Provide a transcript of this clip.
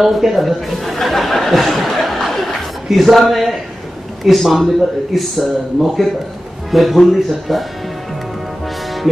और क्या कर सकते हैं। तीसरा, मैं इस मामले पर, इस मौके पर मैं भूल नहीं सकता।